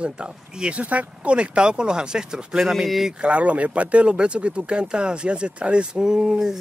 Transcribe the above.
Sentado. Y eso está conectado con los ancestros plenamente. Sí, claro, la mayor parte de los versos que tú cantas así ancestrales son